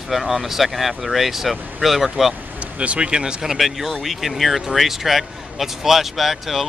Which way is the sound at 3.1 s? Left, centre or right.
Centre.